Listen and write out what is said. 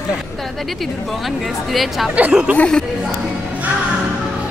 Ternyata dia tidur bohongan guys, jadi dia capek.